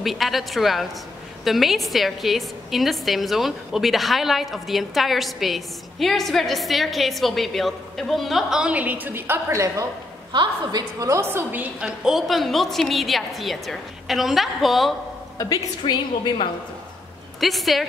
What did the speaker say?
Be added throughout. The main staircase in the STEM zone will be the highlight of the entire space. Here's where the staircase will be built. It will not only lead to the upper level, half of it will also be an open multimedia theater. And on that wall, a big screen will be mounted. This staircase